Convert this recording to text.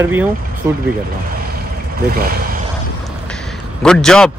भी हूँ, शूट भी कर रहा हूँ। देखो आप, गुड जॉब।